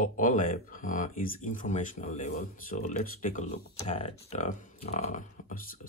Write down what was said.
OLAP is informational level. So let's take a look at